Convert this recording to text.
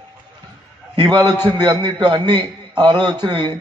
ఇవాళ వచ్చింది అన్ని ఆ రోజు వచ్చినవి.